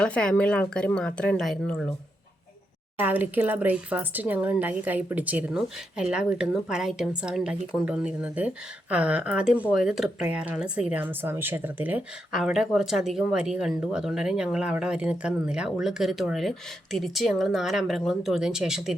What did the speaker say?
ഞങ്ങളെ ഫാമിലിയിലെ ആൾക്കാർ മാത്രമേ ഉണ്ടായിരുന്നുള്ളൂ. രാവിലേക്കുള്ള ബ്രേക്ക്ഫാസ്റ്റ് ഞങ്ങൾ ഉണ്ടാക്കി കൈ പിടിച്ചിരുന്നു. എല്ലാ വീട്ടിൽ നിന്നും പല ഐറ്റംസാണ് ഉണ്ടാക്കി കൊണ്ടുവന്നിരുന്നത്. ആദ്യം പോയത് തൃപ്രയാറാണ്, ശ്രീരാമസ്വാമി ക്ഷേത്രത്തിൽ. അവിടെ കുറച്ചധികം വരി കണ്ടു. അതുകൊണ്ട് തന്നെ ഞങ്ങൾ അവിടെ വരി നിൽക്കാൻ നിന്നില്ല. ഉള്ളിൽ കയറി തൊഴൽ തിരിച്ച് ഞങ്ങൾ 4 അമ്പലങ്ങളും തൊഴുതതിന് ശേഷം.